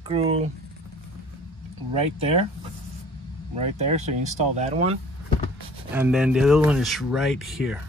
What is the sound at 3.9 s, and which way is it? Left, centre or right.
Speech, centre.